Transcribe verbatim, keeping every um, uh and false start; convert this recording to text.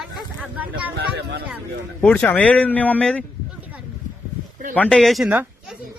పూడ్చాం. ఏది మేము అమ్మేది? వంట చేసిందా?